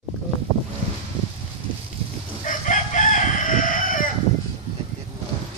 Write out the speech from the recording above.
(no speech)